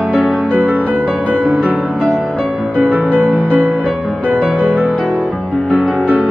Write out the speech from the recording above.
(no speech)